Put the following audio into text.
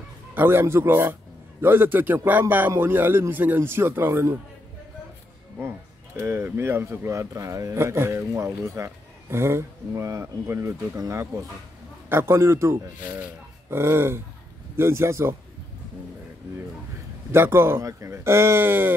Awo Yamoussoukro wa. Yɔ sɛ tɛ kɛ kwlaa mba mɔ ni ale mi sɛngɛ nsi ɔ tranwlɛ ni. Bon, mi Yamoussoukro wa tran, na kɛ n wa awlo sa. N wa n kɔni loto kan nga kpɔ su. A kɔni loto. Yɛ n sia sɔ. D'accord.